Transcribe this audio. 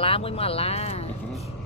ឡាមួយ1ដុល្លារ។